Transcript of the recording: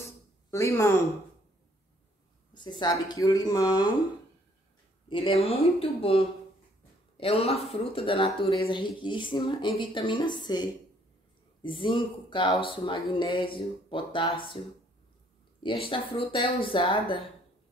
Limão. Você sabe que o limão, ele é muito bom. É uma fruta da natureza riquíssima em vitamina C, zinco, cálcio, magnésio, potássio. E esta fruta é usada